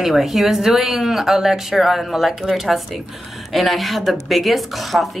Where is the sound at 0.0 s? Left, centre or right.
Centre.